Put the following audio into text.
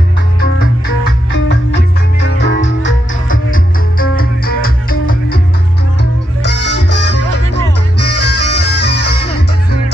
(no speech)